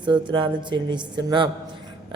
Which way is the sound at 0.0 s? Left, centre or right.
Centre.